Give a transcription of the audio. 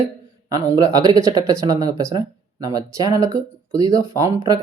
நான் உங்களை agriculture tractor channel தாங்க பேசுகிறேன். நம்ம சேனலுக்கு புதிதாக ஃபார்ம் ட்ராக்.